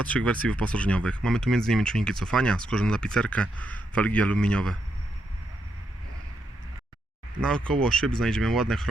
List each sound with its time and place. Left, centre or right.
0.0 s speech: centre
7.4 s speech: centre